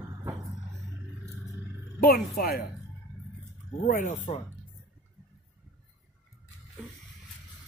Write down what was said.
Bonfire. Right up front.